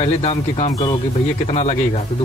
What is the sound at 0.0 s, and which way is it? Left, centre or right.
Speech, left.